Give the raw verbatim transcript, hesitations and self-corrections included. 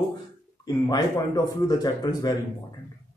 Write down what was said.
In my point of view, the chapter is very important.